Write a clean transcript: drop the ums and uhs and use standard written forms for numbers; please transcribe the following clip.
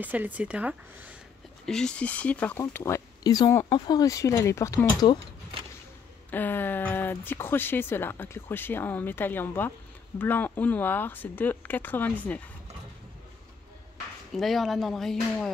Vaisselle, etc. Juste ici, par contre, ouais, ils ont enfin reçu là les porte-manteaux. 10 crochets ceux-là, avec les crochets en métal et en bois, blanc ou noir, c'est 2,99. D'ailleurs là dans le rayon